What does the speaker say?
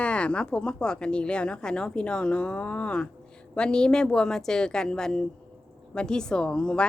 มาพบมาพ้อกันอีกแล้วเนาะค่ะเนาะพี่น้องเนาะ วันนี้แม่บัวมาเจอกันวันที่ 2 เมื่อวาน